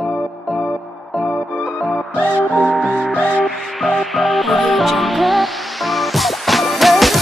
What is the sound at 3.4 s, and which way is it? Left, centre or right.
Music, centre.